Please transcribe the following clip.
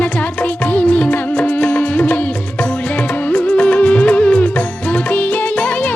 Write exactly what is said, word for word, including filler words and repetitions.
ചാർത്തി ഇനി നമ്മിൽ പുലരും പുതിയ ലയ.